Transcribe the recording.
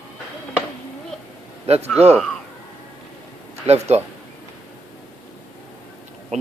Let's go. Lève-toi.